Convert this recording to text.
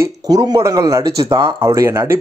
குறும்படங்கள் நடித்து தான் அவருடைய நடிப்பு.